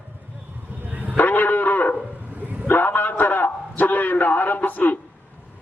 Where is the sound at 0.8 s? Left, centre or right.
Right.